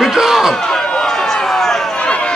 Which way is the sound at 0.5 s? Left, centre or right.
Centre.